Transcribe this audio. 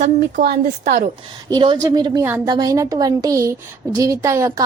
మీకు అందిస్తారు. ఈరోజు మీరు మీ అందమైనటువంటి జీవిత యొక్క